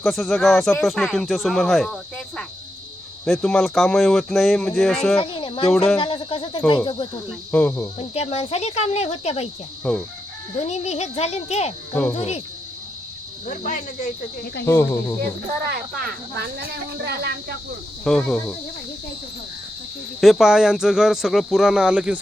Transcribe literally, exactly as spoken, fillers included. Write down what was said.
कसं जगावं असा प्रश्न तुमच्या समोर आहे. हो, तेच आहे. नाही, तुम्हाला कामही होत नाही, म्हणजे असं माणसाली नाही, तेवढं. माणसाला झालं असं कसं तर हो. बाई जगत होती. हो हो पण त्या माणसाला काम नाही होत त्या बाईच्या. हो दोन्ही बी हेच झाले ना ते कमजोरी. हो हो हो हो तेच घर आहे पा, बांधणं नाही होऊन राहिलं आमच्याकडून. हो हो हो हे पहा, यांचं घर सगळं पुराणं आलं की.